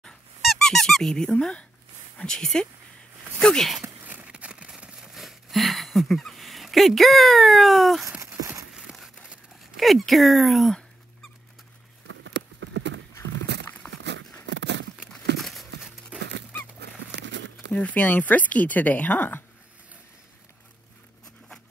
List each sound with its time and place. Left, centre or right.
0.6 s squeak: centre
1.4 s speech: centre
4.1 s a sound: right; by 8.1 s centre
9.8 s speech: centre
15.3 s crumpling: centre
17.7 s speech: left